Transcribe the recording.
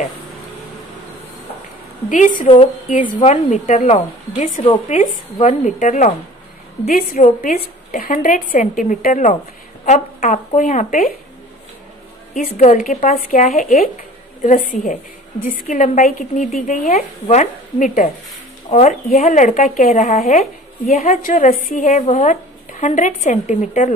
This rope is 1 meter long. This rope is 1 meter long. This rope is 100 centimeter long. अब आपको यहाँ पे इस गर्ल के पास क्या है, एक रस्सी है जिसकी लंबाई कितनी दी गई है, 1 मीटर। और यह लड़का कह रहा है यह जो रस्सी है वह 100 सेंटीमीटर।